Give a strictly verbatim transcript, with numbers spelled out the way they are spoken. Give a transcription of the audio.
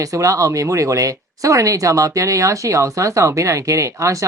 ဆုဖလားအောင်မြင်မှုတွေကိုလည်းဆယ့်ခုနစ်နှစ်အကြာမှာပြန်လည်ရရှိအောင်စွမ်းဆောင်ပေးနိုင်ခဲ့တဲ့အာရှ